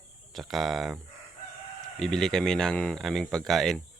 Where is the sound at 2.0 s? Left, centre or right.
Centre.